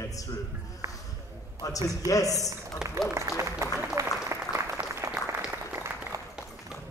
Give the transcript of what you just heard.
Get through. Yes, applause, definitely.